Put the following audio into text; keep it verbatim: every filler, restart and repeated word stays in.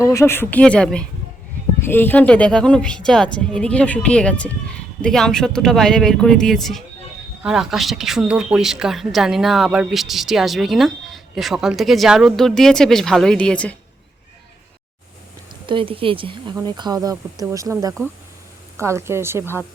ও সব শুকিয়ে যাবে। এইখানটায় দেখো এখনও ভিজা আছে, এদিকে সব শুকিয়ে গেছে। দেখি আমসত্ত্বটা বাইরে বের করে দিয়েছি। আর আকাশটা কি সুন্দর পরিষ্কার, জানি না আবার বৃষ্টি টিষ্টি আসবে কি না। সকাল থেকে যা রোদ্দুর দিয়েছে বেশ ভালোই দিয়েছে। তো এদিকে এই যে এখন এই খাওয়া দাওয়া করতে বসলাম। দেখো কালকে সে ভাত।